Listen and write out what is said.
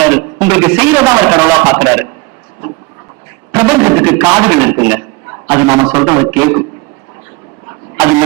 உங்களுக்கு செய்யறதா அவர் கடவுளா பாக்குறாரு. பிரபஞ்சத்துக்கு காதுகள் இருக்குங்க, அது நாம சொல்றதை கேட்கும். அது.